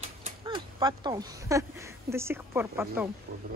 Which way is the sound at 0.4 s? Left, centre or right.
Centre.